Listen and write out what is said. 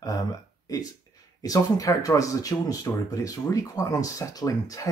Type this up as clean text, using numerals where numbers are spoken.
It's often characterised as a children's story, but it's really quite an unsettling tale.